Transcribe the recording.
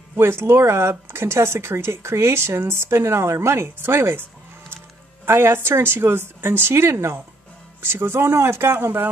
With Laura, Contessa Creations, spending all her money. So anyways, I asked her and she goes, and she didn't know. She goes, oh no, I've got one, but I